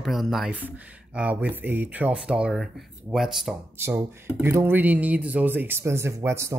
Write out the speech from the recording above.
A knife with a $12 whetstone. So you don't really need those expensive whetstones.